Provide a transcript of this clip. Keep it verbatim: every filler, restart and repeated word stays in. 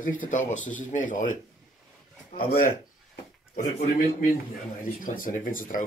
Kriegt er da was, das ist mir egal. Aber, oder, oder mit, mit, ja nein, ich kann es ja nicht, wenn sie drauf.